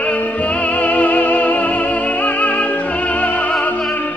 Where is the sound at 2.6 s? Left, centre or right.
Left.